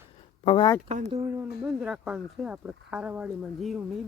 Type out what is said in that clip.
હવે આજ કાંધો વીણવાનું બંધ રાખવાનું છે. આપણે ખારાવાડીમાં જીરું નહીં.